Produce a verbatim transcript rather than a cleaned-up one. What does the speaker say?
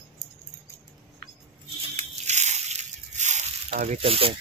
आगे चलते हैं।